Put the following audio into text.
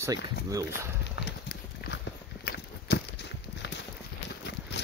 Rules.